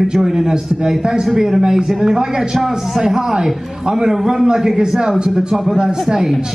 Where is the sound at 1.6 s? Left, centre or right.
Right.